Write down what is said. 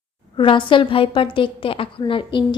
Russell viper দেখতে এখন আর।